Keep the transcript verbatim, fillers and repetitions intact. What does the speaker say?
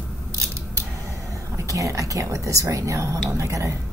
I can't, I can't with this right now. Hold on, I gotta.